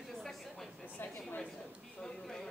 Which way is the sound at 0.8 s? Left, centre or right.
Left.